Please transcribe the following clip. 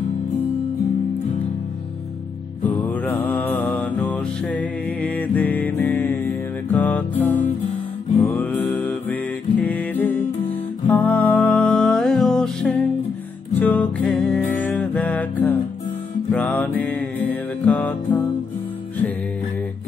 পুরানো সেই দিনের কথা ভুলবি কি রে, হায় ও সে চোখের দেখা প্রাণের কথা সে।